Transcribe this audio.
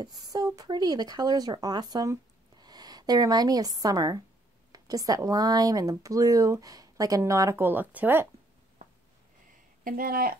It's so pretty. The colors are awesome. They remind me of summer. Just that lime and the blue, like a nautical look to it. And then I